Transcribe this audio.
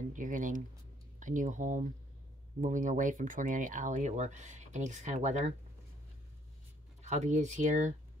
You're getting a new home, moving away from Tornado Alley or any kind of weather. Hubby is here.